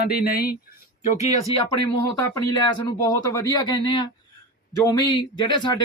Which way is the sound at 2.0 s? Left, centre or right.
Centre.